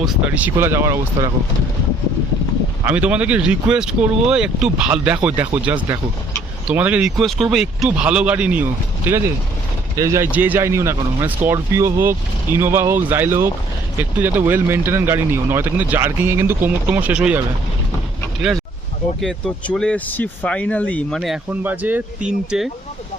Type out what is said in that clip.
অবস্থা, ঋষিখোলা যাওয়ার অবস্থা দেখো। আমি তোমাদেরকে রিকোয়েস্ট করবো একটু ভালো, দেখো দেখো জাস্ট দেখো, তোমাদেরকে রিকোয়েস্ট করবো একটু ভালো গাড়ি নিও, ঠিক আছে? এই যাই যে যাই নিও না কেন, মানে স্করপিও হোক, ইনোভা হোক, জাইলো হোক, একটু যাতে ওয়েল মেনটেন্যান্স গাড়ি নিও, নয়তো কিন্তু জার্কিংয়ে কিন্তু কোমর টোমর শেষ হয়ে যাবে, ঠিক আছে? ওকে, তো চলে এসেছি ফাইনালি, মানে এখন বাজে 3টে।